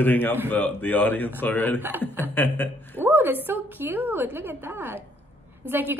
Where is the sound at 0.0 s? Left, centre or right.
Centre.